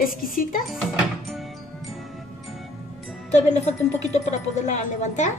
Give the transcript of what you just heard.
Exquisitas. Todavía le falta un poquito para poderla levantar.